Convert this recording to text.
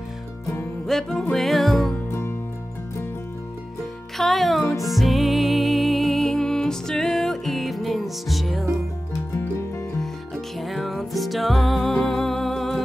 Old whippoorwill, coyote sings through evening's chill. I count the stars.